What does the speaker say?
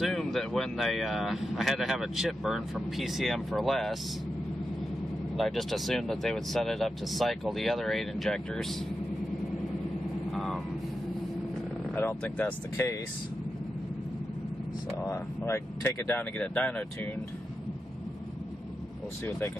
Assumed that when they I had to have a chip burn from PCM4Less, I just assumed that they would set it up to cycle the other 8 injectors. I don't think that's the case. So when I take it down to get it dyno tuned, we'll see what they can